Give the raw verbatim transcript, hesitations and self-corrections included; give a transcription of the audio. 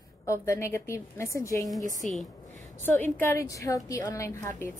of the negative messaging you see. So encourage healthy online habits.